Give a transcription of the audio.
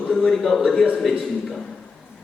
덩어리가 어디 가서 맺힙니까?